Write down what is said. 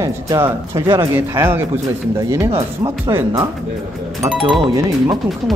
진짜 잘잘하게 다양하게 볼 수가 있습니다. 얘네가 수마트라였나? 네, 맞아요. 맞죠? 얘네 이만큼 큰 거.